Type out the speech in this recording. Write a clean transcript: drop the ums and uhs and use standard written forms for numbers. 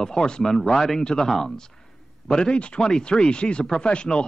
Of horsemen riding to the hounds. But at age 23, she's a professional.